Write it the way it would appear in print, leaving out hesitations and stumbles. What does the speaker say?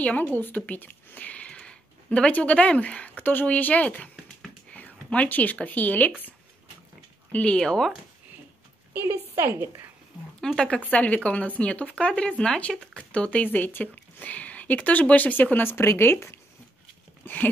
Я могу уступить. Давайте угадаем, кто же уезжает. Мальчишка Феликс, Лео или Сальвик? Ну, так как Сальвика у нас нету в кадре, значит, кто-то из этих. И кто же больше всех у нас прыгает?